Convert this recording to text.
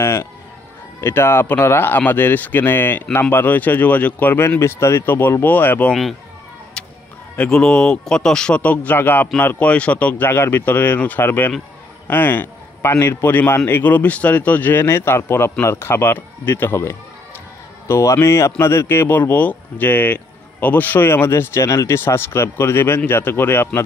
এটা আপনারা আমাদের স্ক্রিনে নাম্বার রয়েছে, যোগাযোগ করবেন, বিস্তারিত বলবো। এবং এগুলো কত শতক জায়গা, আপনার কয় শতক জায়গার ভিতরে রেণু ছাড়বেন, হ্যাঁ, পানির পরিমাণ, এগুলো বিস্তারিত জেনে তারপর আপনার খাবার দিতে হবে। তো আমি আপনাদেরকে বলবো যে অবশ্যই আমাদের চ্যানেলটি সাবস্ক্রাইব করে দেবেন, যাতে করে আপনাদের।